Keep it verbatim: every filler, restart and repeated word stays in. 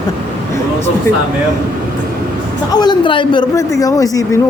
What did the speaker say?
Puno to sa summer. Saka walang driver, pre. Tingnan mo, isipin mo.